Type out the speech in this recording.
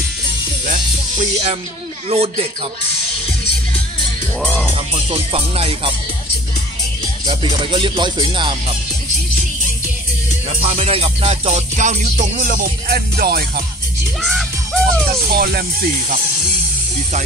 และ Preamp Rodex ครับ ทำคอนโซลฝังในครับ และปีกไปก็เรียบร้อยสวยงามครับ และพลาดไม่ได้กับหน้าจอ 9 นิ้วตรงรุ่นระบบ Android ครับ Octa Core RAM 4 ครับ ดีไซน์